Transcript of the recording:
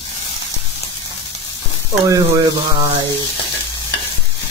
ओए होए भाई।